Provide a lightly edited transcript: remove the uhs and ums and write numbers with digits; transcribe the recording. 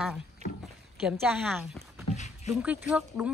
Kiểm tra hàng đúng kích thước, đúng.